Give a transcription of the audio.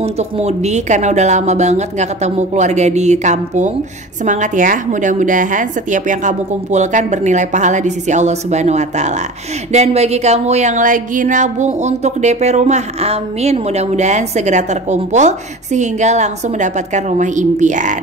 Untuk mudik karena udah lama banget nggak ketemu keluarga di kampung. Semangat ya, mudah-mudahan setiap yang kamu kumpulkan bernilai pahala di sisi Allah Subhanahu wa Ta'ala. Dan bagi kamu yang lagi nabung untuk DP rumah, amin, mudah-mudahan segera terkumpul sehingga langsung mendapatkan rumah impian.